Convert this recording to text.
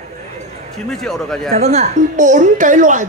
90 triệu được cả nhà. Dạ vâng ạ. Bốn cái loại.